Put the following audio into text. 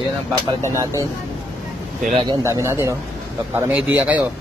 Yan ang papalitan natin. Ito yung lagyan, dami natin, oh. Para may idea kayo.